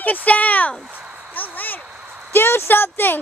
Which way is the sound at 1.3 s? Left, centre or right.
Left.